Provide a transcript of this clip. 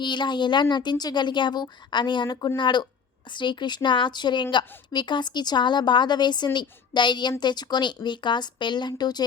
ఇలా ఎలా నటించగలిగావు అని అనుకున్నాడు శ్రీకృష్ణ ఆశ్చర్యంగా. వికాస్కి చాలా బాధ వేసింది. ధైర్యం తెచ్చుకొని వికాస్ పెళ్ళంటూ.